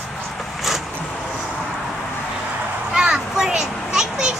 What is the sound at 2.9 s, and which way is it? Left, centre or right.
Children playing, centre.